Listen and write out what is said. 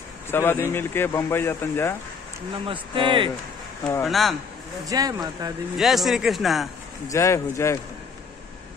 सब आदमी मिल के बम्बई जातन जा। नमस्ते, प्रणाम, जय माता दी, जय श्री कृष्णा, जय हो जय हो।